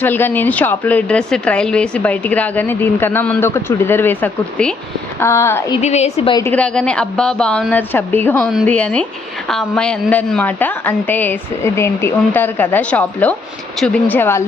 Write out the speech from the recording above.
యాక్చువల్గా నేను షాప్లో ఈ డ్రెస్ ట్రయల్ వేసి బయటికి రాగానే, దీనికన్నా ముందు ఒక చుడిదార్ వేసా కుర్తీ, ఇది వేసి బయటికి రాగానే అబ్బా బాగున్నారు చబ్బీగా ఉంది అని ఆ అమ్మాయి అందనమాట. అంటే ఇదేంటి ఉంటారు కదా షాప్లో చూపించే వాళ్ళు.